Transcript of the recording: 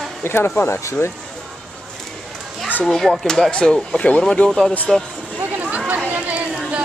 Been kind of fun, actually. So we're walking back. So, okay, what am I doing with all this stuff? We're gonna be putting them in the